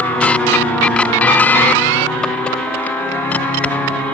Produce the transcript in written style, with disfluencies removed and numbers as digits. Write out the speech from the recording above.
(no speech)